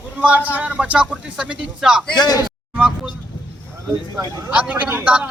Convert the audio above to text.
कुरुंदवाड शहर बचाव कृती समितीचा अतिक्रमण.